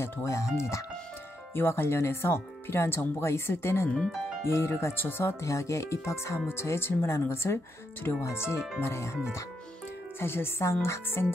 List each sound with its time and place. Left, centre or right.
0.0 s speech: left
1.5 s speech: left
3.9 s speech: centre
4.5 s speech: left